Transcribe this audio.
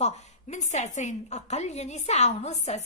من ساعتين أقل، يعني ساعة ونص، ساعتين.